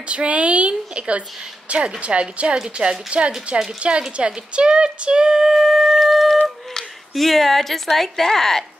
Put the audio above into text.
Train. It goes chug chug chug chug chug chug chug chug choo choo. Yeah, just like that.